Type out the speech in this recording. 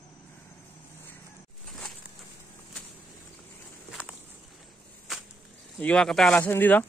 Iki wakete alas endi to?